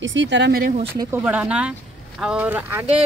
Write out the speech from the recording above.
इसी तरह मेरे हौसले को बढ़ाना है और आगे।